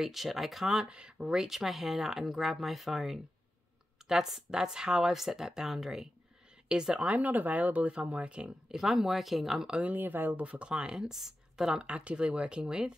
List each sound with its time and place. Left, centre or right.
0.0 s speech: centre
0.7 s speech: centre
1.2 s speech: centre
7.1 s speech: right
8.6 s speech: centre
9.7 s speech: right
9.9 s speech: right
10.4 s speech: right